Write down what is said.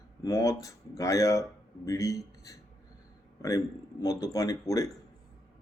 মদ, গাঁজা, বিড়ি মানে মদ্যপানে করে।